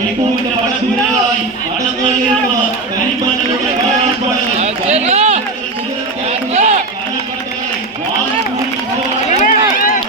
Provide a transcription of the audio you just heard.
ടിപ്പുവിന്റെ പടക്കുതിരകളായി കടന്നുകയറുന്നവർ കരിമ്പനകളുടെ കാലാൾപ്പടകൾ.